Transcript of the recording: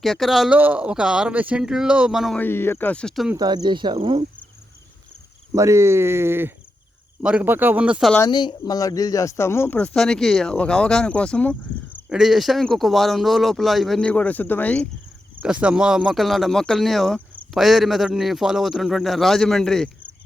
ఎకరాల్లో ఒక 60 సెంట్లలో మనం ఈ యొక్క సిస్టమ్ తయారు చేశాము. మరి మరొక పక్క ఉన్న స్థలాన్ని మళ్ళీ డీల్ చేస్తాము. ప్రస్తుతానికి ఒక అవగాహన కోసము రెడీ చేసాము. ఇంకొక వారం రోజుల లోపల ఇవన్నీ కూడా సిద్ధమయ్యి కాస్త మొక్కల్ని ఫైర్ మెథడ్ని ఫాలో అవుతున్నటువంటి రాజమండ్రి.